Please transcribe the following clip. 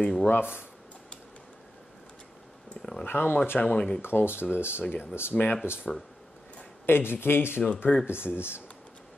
Rough, you know, and how much I want to get close to this. Again, this map is for educational purposes.